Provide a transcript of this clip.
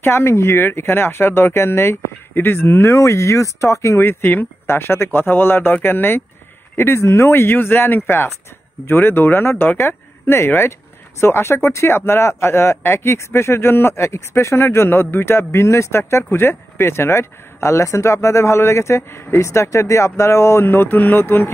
Coming here, এখানে আসার দরকার নেই। It is no use talking with him, তার সাথে কথা বলার দরকার নেই। It is no use running fast, জোরে দৌড়ানোর দরকার নেই, রাইট? সো আশা করছি আপনারা একই এক্সপ্রেশনের জন্য দুইটা ভিন্ন স্ট্রাকচার খুঁজে পেয়েছেন, রাইট? আর লেসনটা আপনাদের ভালো লেগেছে। এই স্ট্রাকচার দিয়ে আপনারাও নতুন নতুন।